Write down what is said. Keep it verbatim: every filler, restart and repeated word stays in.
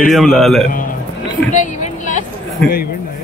Stadium लाल है। पूरा event लाल। पूरा इवेंट।